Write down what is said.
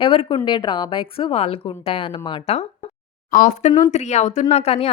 ఎవరికుండే drawbacks వాళ్ళకుంటాయన్నమాట. Afternoon 3 అవుతున్నా కానీ.